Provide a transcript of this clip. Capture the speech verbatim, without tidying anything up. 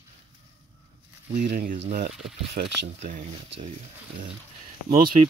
Weeding is not a perfection thing, I tell you. And most people.